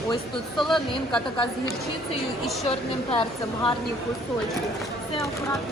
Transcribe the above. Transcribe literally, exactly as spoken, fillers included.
Ось тут солонинка така з гірчицею і з чорним перцем, гарні кусочки. Все акуратно.